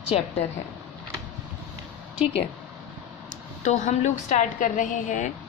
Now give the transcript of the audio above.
Chapter है। ठीक है, तो हम लोग स्टार्ट कर रहे हैं।